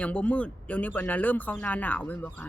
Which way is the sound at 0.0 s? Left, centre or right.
Centre.